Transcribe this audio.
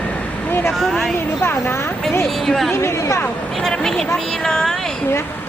นี่นะคู่นี้มีหรือเปล่านะ ไม่มีว่ะ นี่มีหรือเปล่า นี่เราไม่เห็นมีเลย มีไหม